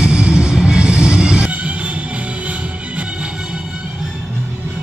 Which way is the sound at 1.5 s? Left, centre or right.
Right.